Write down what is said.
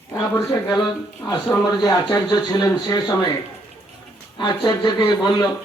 তারপরে সে গেল আশ্রমের যে আচার্য ছিলেন সে সময়ে, আচার্যকে বলল।